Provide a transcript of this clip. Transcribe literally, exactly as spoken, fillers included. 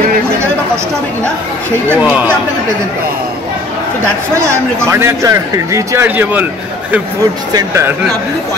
পুড়ে যাবে বা কষ্ট হবে কিনা সেইটা মেপে আপনাকে প্রেজেন্ট করে। So that's why I am মানে একটা rechargeable food centre. আপনি যদি।